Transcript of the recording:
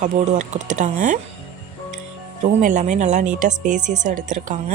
Cupboard work கொடுத்துட்டாங்க. Room எல்லாமே நல்லா நீட்டாக ஸ்பேசியஸாக எடுத்திருக்காங்க.